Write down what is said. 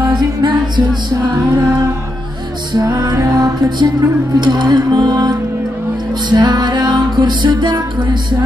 In mezzo al Sahara, sarà pioggia in nuvide del mare, sarà un corso d'acqua in.